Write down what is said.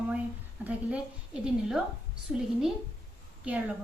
সময় নাথাকিলে এদিন হ'লেও চুলিখিনি কেয়াৰ ল'ব।